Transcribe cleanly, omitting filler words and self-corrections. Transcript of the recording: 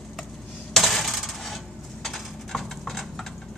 (no speech)